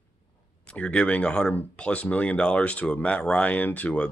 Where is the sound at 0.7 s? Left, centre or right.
Left.